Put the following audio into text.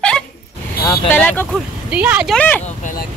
पहला को दुई हाथ जोड़े।